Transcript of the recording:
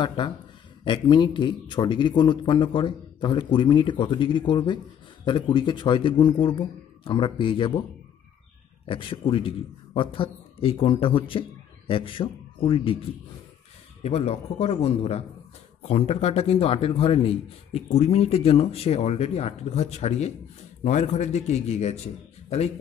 কাঁটা 1 মিনিটে 6 ডিগ্রি কোণ উৎপন্ন করে, তাহলে 20 মিনিটে কত ডিগ্রি করবে? তাহলে 20কে 6-তে গুণ করব, আমরা পেয়ে যাব 120 ডিগ্রি। অর্থাৎ এই কোণটা হচ্ছে 120 ডিগ্রি। এবার লক্ষ্য করো বন্ধুরা, ঘন্টার কাঁটা কিন্তু 8-এর ঘরে নেই। এই 20 মিনিটের জন্য সে অলরেডি 8-এর ঘর ছাড়িয়ে 9-এর ঘরের দিকে এগিয়ে গেছে। তাহলে এই